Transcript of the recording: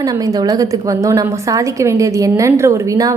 நம்ம இந்த உலகத்துக்கு வந்தோம், நம்ம சாதிக்க வேண்டியது என்னன்ற ஒரு வினா.